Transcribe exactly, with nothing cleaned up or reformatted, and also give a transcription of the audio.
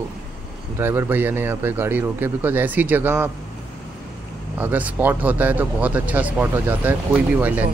Driver भैया ने यहाँ पे गाड़ी रोकी, because ऐसी जगह अगर स्पॉट होता है तो बहुत अच्छा स्पॉट हो जाता है कोई भी वाइल्ड।